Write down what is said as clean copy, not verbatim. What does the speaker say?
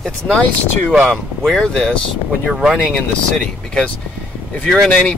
It's nice to wear this when you're running in the city, because if you're in any